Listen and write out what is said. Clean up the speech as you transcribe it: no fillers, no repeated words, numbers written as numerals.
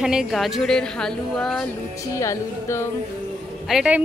এখানে গাজরের হালুয়া, লুচি, আলুর দম, আর এটা।